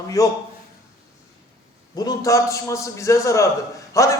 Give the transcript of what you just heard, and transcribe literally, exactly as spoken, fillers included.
Yok. Bunun tartışması bize zarardır. Hadi.